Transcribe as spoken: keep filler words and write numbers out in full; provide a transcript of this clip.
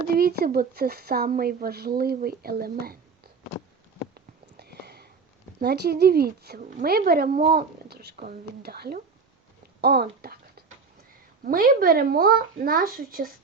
Дивіться, бо це самий важливий елемент. Значить, дивіться, ми беремо, я трошки вам віддалю. Он так от. Ми беремо нашу частину.